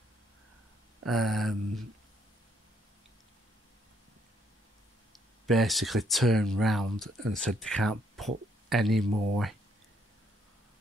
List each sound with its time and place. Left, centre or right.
1.0 s speech: centre
5.1 s speech: centre